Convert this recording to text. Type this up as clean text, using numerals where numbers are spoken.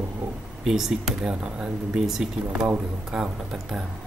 ເບສິກໄປແລ້ວເນາະ ອັນເບສິກທີ່ວ່າເວົ້າໂດຍຄ່າວໆເນາະ ຕ່າງໆ.